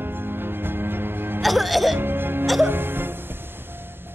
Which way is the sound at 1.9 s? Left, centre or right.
Right.